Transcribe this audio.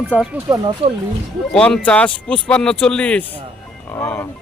50, 55, 40। 50, 55, 40।